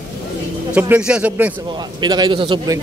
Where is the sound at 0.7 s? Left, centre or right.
Centre.